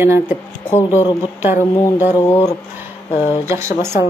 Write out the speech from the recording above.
Жанагынтип колдору, буттары, муундары ооруп, жакшы баса.